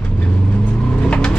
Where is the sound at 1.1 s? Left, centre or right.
Left.